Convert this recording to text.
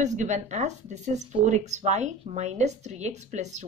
Is given as this is 4xy minus 3x plus 2.